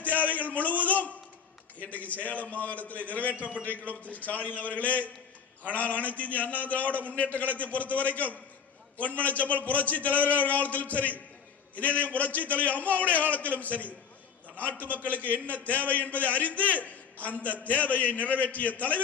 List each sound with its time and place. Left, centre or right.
0.0 s a man's voice: left